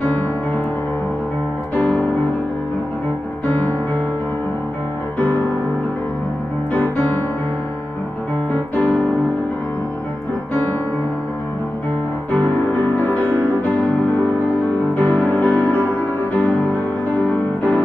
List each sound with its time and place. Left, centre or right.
1.8 s music: left
3.4 s music: left
5.2 s music: left
8.5 s piano: left
13.0 s music: left